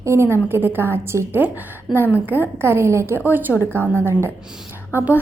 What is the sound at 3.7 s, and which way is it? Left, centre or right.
Speech, left.